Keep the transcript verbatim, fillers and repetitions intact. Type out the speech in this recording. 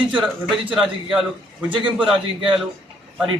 విభజించు రాజకీయాలు, బుజ్జగింపు రాజకీయాలు మరి.